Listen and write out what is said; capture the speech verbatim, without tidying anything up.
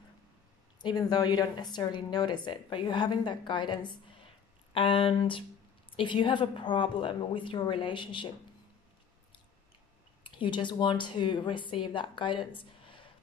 Even though you don't necessarily notice it, but you're having that guidance. And if you have a problem with your relationship, you just want to receive that guidance.